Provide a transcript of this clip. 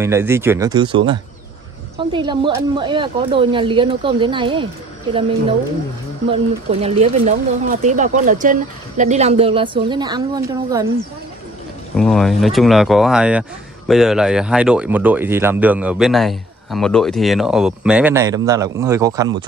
Mình lại di chuyển các thứ xuống à? Không thì là mượn là có đồ nhà Lía nó cầm dưới này ấy, thì là mình nấu mượn của nhà Lía về nấu rồi, hoặc là tí bà con ở trên là đi làm được là xuống trên này ăn luôn cho nó gần. Đúng rồi, nói chung là có hai, bây giờ là hai đội, một đội thì làm đường ở bên này, một đội thì nó ở mé bên này, đâm ra là cũng hơi khó khăn một chút.